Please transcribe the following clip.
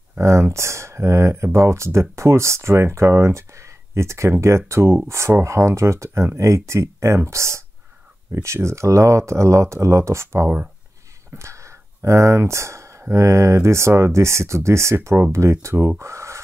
And about the pulse drain current, it can get to 480 amps, which is a lot, a lot, a lot of power. And these are DC to DC, probably to